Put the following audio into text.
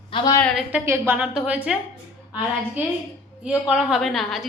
আবার আরেকটা কেক বানাতে হয়েছে, আর আজকে ইয়ে করা হবে না আজকে।